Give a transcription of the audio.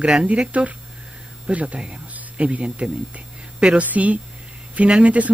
Gran director, pues lo traeremos, evidentemente. Pero sí, finalmente es